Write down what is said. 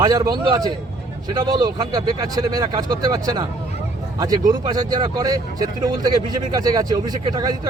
বাজার বন্ধ আছে সেটা বলো। ওখানকার বেকার ছেলে মেয়েরা কাজ করতে পারছে না। আজ গরু পাচার যারা করে সে তৃণমূল থেকে বিজেপির কাছে গেছে, অভিষেককে টাকা দিত।